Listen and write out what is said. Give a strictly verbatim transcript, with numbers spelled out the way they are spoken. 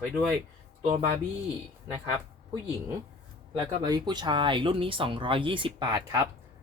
ไปด้วยตัวบาร์บี้นะครับ ผู้หญิง แล้วก็บาร์บี้ผู้ชายรุ่นนี้ สองร้อยยี่สิบ บาทครับ